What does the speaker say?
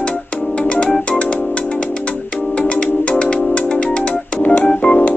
(no speech)